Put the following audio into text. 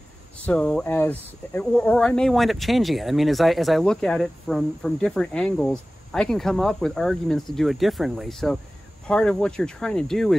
So or I may wind up changing it. I mean, as I look at it from different angles, I can come up with arguments to do it differently. So part of what you're trying to do